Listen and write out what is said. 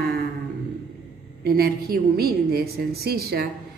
energía humilde, sencilla.